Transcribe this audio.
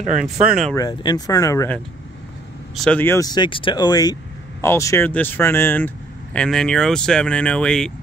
Or Inferno Red. Inferno Red. So the 06 to 08 all shared this front end, and then your 07 and 08.